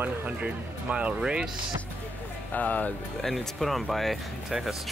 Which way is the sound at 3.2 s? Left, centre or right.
Centre.